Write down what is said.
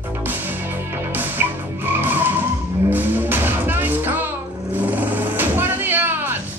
Nice car. What are the odds?